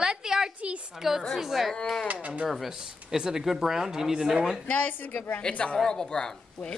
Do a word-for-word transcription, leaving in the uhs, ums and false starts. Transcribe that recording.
Let the artiste go to work. I'm nervous. Is it a good brown? Do you need a new one? No, this is a good brown. It's a horrible brown. Wait.